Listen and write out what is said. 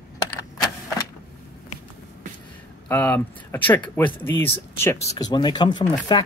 A trick with these chips, because when they come from the